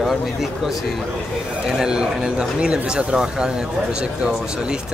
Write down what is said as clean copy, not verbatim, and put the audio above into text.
Grabar mis discos y en el 2000 empecé a trabajar en este proyecto solista.